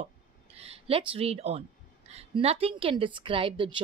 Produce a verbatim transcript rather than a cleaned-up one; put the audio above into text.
Let's read on. Nothing can describe the joy.